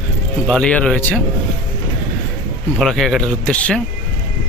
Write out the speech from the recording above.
বালিয়া রয়েছে ভোলাখিয়াঘাটের উদ্দেশ্যে।